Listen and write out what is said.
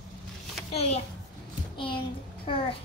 Oh yeah, and her.